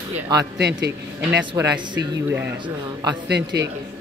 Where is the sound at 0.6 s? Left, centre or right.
Right.